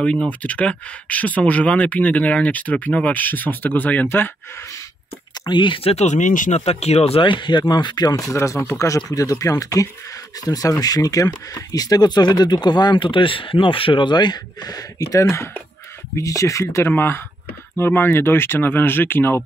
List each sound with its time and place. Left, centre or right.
0.0 s speech: centre
5.5 s speech: left
7.2 s speech: left
7.7 s speech: left
8.3 s speech: left